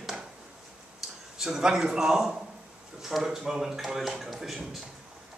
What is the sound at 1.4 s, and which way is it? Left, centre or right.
Speech, centre.